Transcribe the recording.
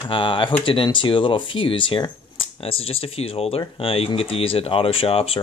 I've hooked it into a little fuse here. This is just a fuse holder. You can get these at auto shops or